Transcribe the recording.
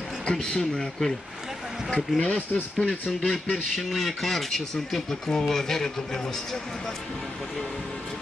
Cum sună acolo? Că dumneavoastră spuneți în doi peri și nu e clar ce se întâmplă cu averea dumneavoastră.